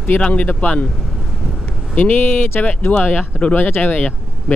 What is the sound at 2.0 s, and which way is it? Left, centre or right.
Speech, left.